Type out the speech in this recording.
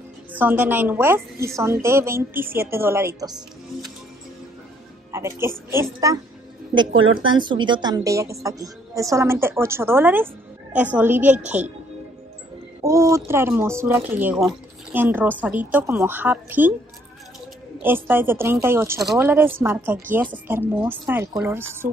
Son de Nine West y son de 27 dolaritos. A ver, ¿qué es esta de color tan subido, tan bella que está aquí? Es solamente 8 dólares. Es Olivia y Kate. Otra hermosura que llegó en rosadito como hot pink. Esta es de 38 dólares, marca Guess. Está hermosa, el color.